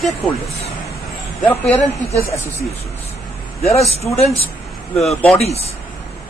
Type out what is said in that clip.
Stakeholders. There are parent teachers associations. There are students' bodies.